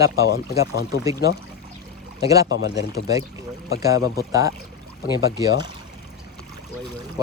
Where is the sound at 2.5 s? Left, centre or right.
Left.